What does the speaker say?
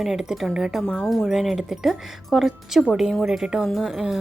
എടുത്തിട്ടുണ്ട് കേട്ടോ. മാവ് മുഴുവൻ എടുത്തിട്ട് കുറച്ച് പൊടിയും കൂടി ഇട്ടിട്ട് ഒന്ന്